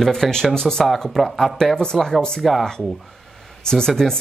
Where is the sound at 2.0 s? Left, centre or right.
Centre.